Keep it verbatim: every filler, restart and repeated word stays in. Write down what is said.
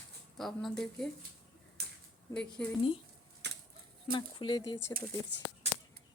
তো আপনাদেরকে দেখিয়ে দিনি, না খুলে দিয়েছে তো দেখছি।